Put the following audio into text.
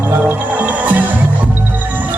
แล้ว